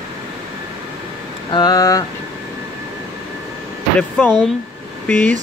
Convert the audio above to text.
The foam piece.